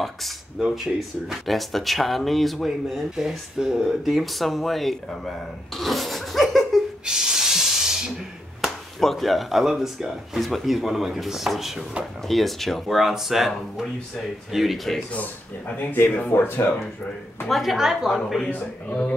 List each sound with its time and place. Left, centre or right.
0.0 s speech: centre
5.8 s laughter: centre
7.1 s hiss: centre
8.5 s speech: centre
12.8 s speech: centre
15.1 s speech: left
16.3 s speech: left
17.5 s speech: centre
18.5 s speech: left